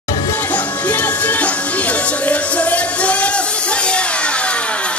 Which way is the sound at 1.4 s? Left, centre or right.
Left.